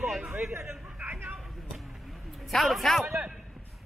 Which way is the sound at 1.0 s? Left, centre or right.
Right.